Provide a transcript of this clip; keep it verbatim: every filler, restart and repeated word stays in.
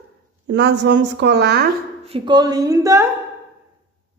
E nós vamos colar. Ficou linda.